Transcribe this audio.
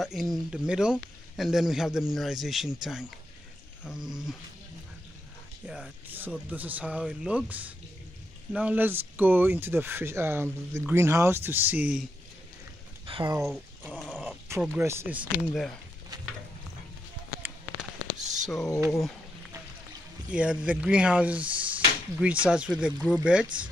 In the middle, and then we have the mineralization tank. Yeah, so this is how it looks. Now let's go into the greenhouse to see how progress is in there. So yeah, the greenhouse greets us with the grow beds.